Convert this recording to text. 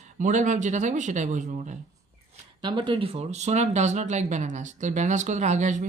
Modal verb যেটা থাকবে সেটাই বসবে modal. Number 24, Sonam does not like bananas. তাহলে ব্যানানাস কথাটা আগে আসবে।